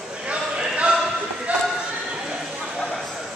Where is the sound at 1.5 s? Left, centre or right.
Right.